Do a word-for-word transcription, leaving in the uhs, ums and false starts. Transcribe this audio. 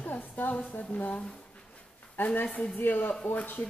Осталась одна. Она сидела очень.